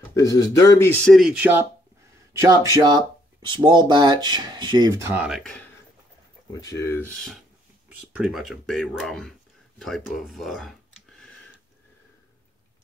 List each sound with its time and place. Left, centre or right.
0.1 s speech: centre
6.5 s speech: centre